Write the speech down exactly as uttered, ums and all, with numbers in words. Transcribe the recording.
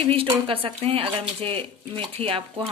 भी स्टोर कर सकते हैं। अगर मुझे मेथी आपको।